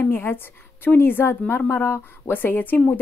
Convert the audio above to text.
جامعة تونيزاد مرمرة، وسيتم.